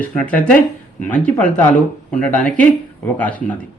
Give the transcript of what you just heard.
చేసుకున్నట్లయితే మంచి ఫలితాలు ఉండటానికి అవకాశం ఉన్నది.